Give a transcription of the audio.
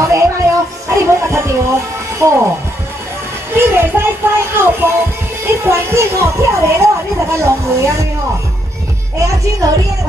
袂歹哦，啊你无共踢著哦，哦，你袂使使后步，你关紧吼跳袂落，你就共弄落按呢吼。欸，啊，金娥你。